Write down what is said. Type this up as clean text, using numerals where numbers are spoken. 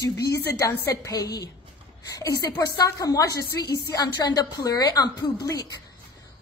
Subissent dans ce pays. Et c'est pour ça que moi, je suis ici en train de pleurer en public.